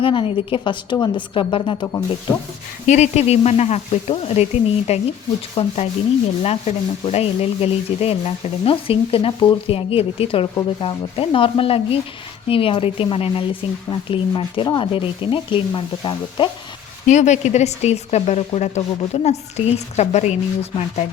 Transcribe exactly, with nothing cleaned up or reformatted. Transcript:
ನಾನು ಇದಕ್ಕೆ ಫಸ್ಟು ಒಂದು ಸ್ಕ್ರಬ್ಬರ್ನ ತೊಗೊಂಡ್ಬಿಟ್ಟು ಈ ರೀತಿ ವಿಮ್ಮನ್ನು ಹಾಕಿಬಿಟ್ಟು ಈ ರೀತಿ ನೀಟಾಗಿ ಉಜ್ಕೊತಾ ಇದ್ದೀನಿ. ಎಲ್ಲ ಕಡೆಯೂ ಕೂಡ ಎಲ್ಲೆಲ್ಲಿ ಗಲೀಜಿದೆ ಎಲ್ಲ ಕಡೆಯೂ ಸಿಂಕನ್ನು ಪೂರ್ತಿಯಾಗಿ ಈ ರೀತಿ ತೊಳ್ಕೊಬೇಕಾಗುತ್ತೆ. ನಾರ್ಮಲಾಗಿ ನೀವು ಯಾವ ರೀತಿ ಮನೆಯಲ್ಲಿ ಸಿಂಕ್ನ ಕ್ಲೀನ್ ಮಾಡ್ತೀರೋ ಅದೇ ರೀತಿಯೇ ಕ್ಲೀನ್ ಮಾಡಬೇಕಾಗುತ್ತೆ. ನೀವು ಬೇಕಿದ್ದರೆ ಸ್ಟೀಲ್ ಸ್ಕ್ರಬ್ಬರು ಕೂಡ ತೊಗೋಬೋದು. ನಾನು ಸ್ಟೀಲ್ ಸ್ಕ್ರಬ್ಬರ್ ಏನು ಯೂಸ್ ಮಾಡ್ತಾ ಇದ್ದೀನಿ.